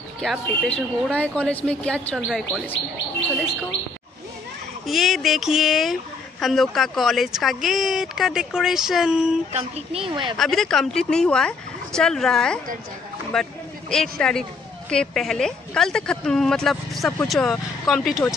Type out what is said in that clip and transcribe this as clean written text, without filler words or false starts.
क्या प्रिपरेशन हो रहा है कॉलेज में, क्या चल रहा है कॉलेज में। तो let's go. ये देखिए हम लोग का कॉलेज का गेट का डेकोरेशन कंप्लीट नहीं हुआ है अभी तक, कंप्लीट नहीं हुआ है, चल रहा है, बट 1 तारीख के पहले कल तक खत्म, मतलब सब कुछ कंप्लीट हो।